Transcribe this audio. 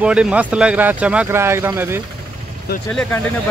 Body मस्त लग रहा है, चमक रहा है एकदम अभी। तो चलिए कंटिन्यू।